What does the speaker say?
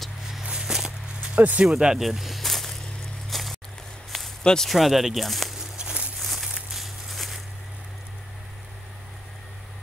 Let's see what that did. Let's try that again.